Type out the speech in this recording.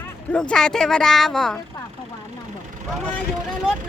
ลูกชายเทวดาบ่ ฝากผักหวานมาบอก เอามาอยู่ในรถ